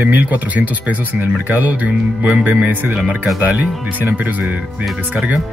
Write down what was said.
1,400 pesos en el mercado de un buen BMS de la marca Daly, de 100 amperios de descarga.